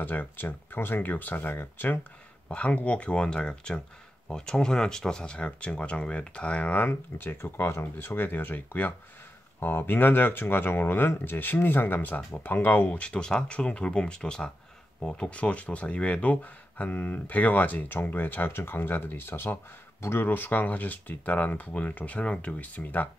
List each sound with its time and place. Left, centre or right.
0.0 s speech: left
2.4 s speech: centre
6.9 s speech: left